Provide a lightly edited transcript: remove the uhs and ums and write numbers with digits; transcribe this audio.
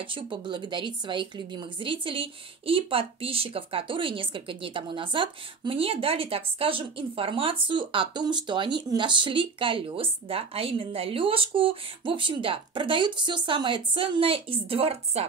Хочу поблагодарить своих любимых зрителей и подписчиков, которые несколько дней тому назад мне дали, так скажем, информацию о том, что они нашли колес, да, а именно Лёшку. В общем, да, продают все самое ценное из дворца.